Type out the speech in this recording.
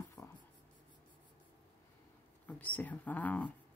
Forma. Observar, ó.